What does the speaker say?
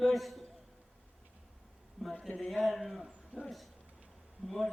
Хтось матеріально, хтось може.